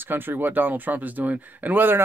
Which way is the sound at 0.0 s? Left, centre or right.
Right.